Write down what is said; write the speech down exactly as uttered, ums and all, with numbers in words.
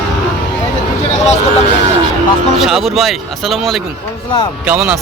শাহাবুর ভাই, আসসালামু আলাইকুম, কেমন আছেন?